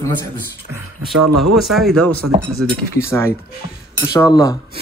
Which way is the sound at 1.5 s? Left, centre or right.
Centre.